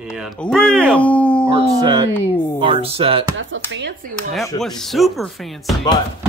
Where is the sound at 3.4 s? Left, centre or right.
Right.